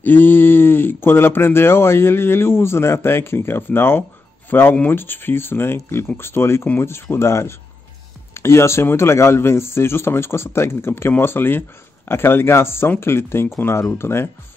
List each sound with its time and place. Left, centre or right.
0.0 s speech: left